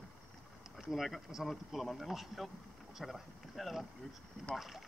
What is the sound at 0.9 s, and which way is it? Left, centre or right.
Speech, centre.